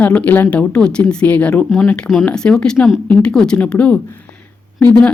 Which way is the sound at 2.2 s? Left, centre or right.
Centre.